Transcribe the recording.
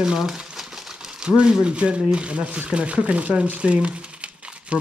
Simmer really, really gently, and that's just going to cook in its own steam for